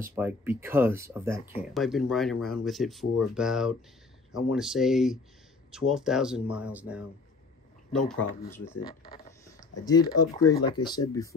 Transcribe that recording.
Bike because of that cam. I've been riding around with it for about, I want to say 12,000 miles now. No problems with it. I did upgrade, like I said before.